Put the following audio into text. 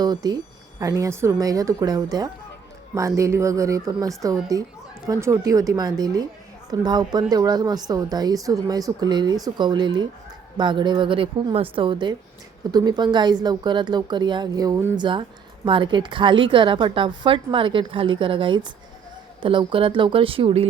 होती आणि या सुरमईच्या तुकड्या होत्या. मांदेली वगैरे पण मस्त होती, पण छोटी होती मांदेली, पण भाव पण तेवढाच मस्त होता. ही सुरमई सुकलेली सुकवलेली, बागडे वगैरे खूप मस्त होते. तर तुम्ही पण गाईज लवकरात लवकर या, घेऊन जा. मार्केट खाली करा, फटाफट मार्केट खाली करा गाईज. तर लवकरात लवकर शिवडी.